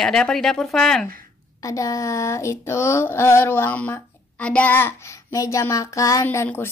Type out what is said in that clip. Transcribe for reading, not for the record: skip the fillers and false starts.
Ada apa di dapur, Van? Ada itu ada meja makan dan kursi.